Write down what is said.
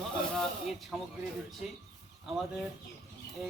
আমরা ঈদ সামগ্রী দিচ্ছি। আমাদের এই।